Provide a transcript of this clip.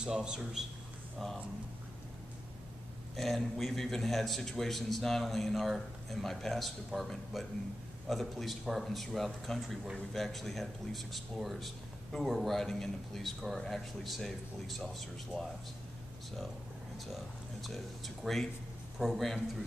Officers. And we've even had situations not only in my past department, but in other police departments throughout the country where we've actually had police explorers who were riding in the police car actually save police officers' lives. So it's a great program through